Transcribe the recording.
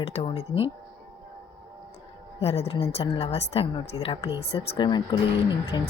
ತೊಗೊಂಡಿದ್ದೀನಿ. ಯಾರಾದರೂ ನನ್ನ ಚಾನಲ್ ಹೊಸ್ದಾಗಿ ನೋಡ್ತಿದ್ದೀರಾ, ಪ್ಲೀಸ್ ಸಬ್ಸ್ಕ್ರೈಬ್ ಮಾಡ್ಕೊಳ್ಳಿ. ನಿಮ್ಮ ಫ್ರೆಂಡ್ಸ್.